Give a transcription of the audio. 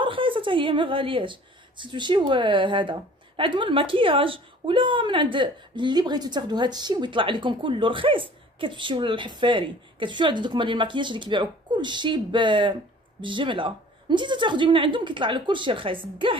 رخيصة حتى هي ما غالياش. تمشيو هذا عند مول المكياج ولا من عند اللي بغيتو تاخذوا هذا الشيء ويطلع لكم كله رخيص، كتمشيو للحفاري، كتمشيو عند دوك مالين المكياج اللي كيبيعوا كلشي بالجملة، انت تاخذي من عندهم كيطلع لك كلشي رخيص كاع.